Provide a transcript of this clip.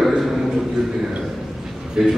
Agradezco mucho que él te ha hecho.